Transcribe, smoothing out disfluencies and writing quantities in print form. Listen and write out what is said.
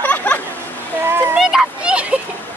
Sedih kaki.